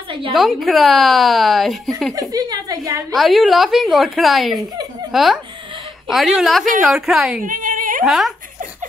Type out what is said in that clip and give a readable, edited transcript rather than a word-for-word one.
Don't cry. Are you laughing or crying? Huh? Are you laughing or crying? Huh?